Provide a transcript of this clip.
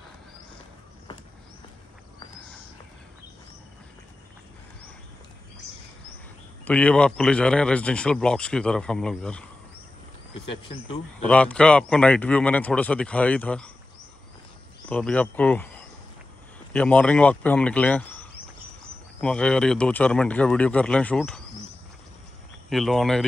तो ये अब आपको ले जा रहे हैं रेजिडेंशियल ब्लॉक्स की तरफ हम लोग यार। Reception to. रात का आपको नाइट व्यू मैंने थोड़ा सा दिखाया ही था, तो अभी आपको ये मॉर्निंग वॉक पे हम निकले हैं। मैं कहा यार ये 2-4 मिनट का वीडियो कर लें शूट। ये लॉन एरिया।